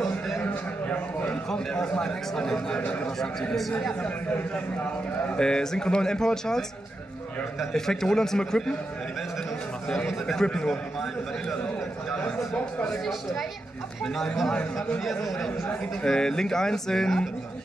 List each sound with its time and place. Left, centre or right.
0.8 s a sound: left
1.5 s a man's voice: centre
5.4 s a man's voice: centre
7.7 s a man's voice: centre
10.2 s a man's voice: centre
12.2 s a man's voice: centre
14.0 s a man's voice: centre
14.5 s speech: left
16.0 s a man's voice: centre